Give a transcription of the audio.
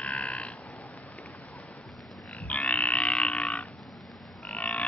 (no speech)